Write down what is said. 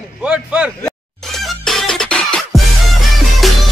Vote for.